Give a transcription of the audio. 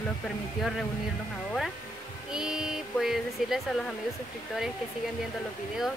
Los permitió reunirnos ahora. Y pues decirles a los amigos suscriptores que sigan viendo los videos.